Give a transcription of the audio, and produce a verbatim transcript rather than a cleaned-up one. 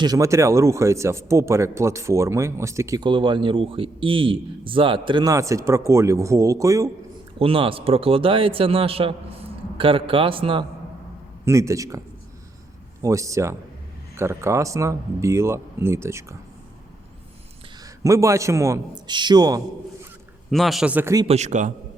Матеріал рухається впоперек платформи, ось такі коливальні рухи. І за тринадцять проколів голкою у нас прокладається наша каркасна ниточка. Ось ця каркасна біла ниточка. Ми бачимо, що наша закріпочка.